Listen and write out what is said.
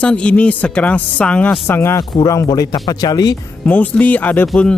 Ini sekarang sangat-sangat kurang boleh dapat cari. Mostly ada pun.